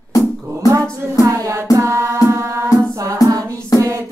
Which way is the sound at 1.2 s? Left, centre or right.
Right.